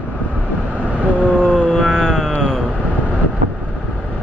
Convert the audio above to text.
Oh wow.